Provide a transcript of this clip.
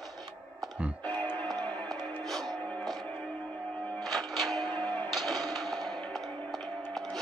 うん。